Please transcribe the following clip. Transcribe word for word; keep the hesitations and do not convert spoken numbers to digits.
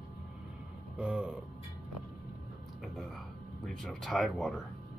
Uh, in the region of Tidewater.